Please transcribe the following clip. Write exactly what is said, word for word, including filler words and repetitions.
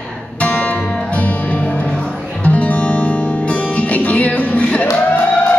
Thank you.